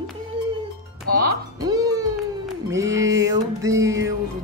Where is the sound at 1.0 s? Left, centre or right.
Right.